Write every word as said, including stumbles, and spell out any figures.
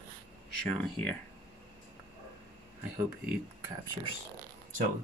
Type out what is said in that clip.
Shown here. I hope it captures. So.